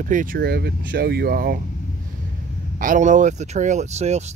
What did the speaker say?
A picture of it and show you all. I don't know if the trail itself